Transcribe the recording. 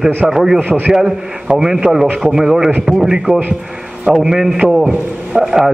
Desarrollo social, aumento a los comedores públicos, aumento